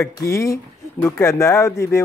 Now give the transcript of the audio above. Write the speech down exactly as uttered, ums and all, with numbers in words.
Aqui no canal de meu.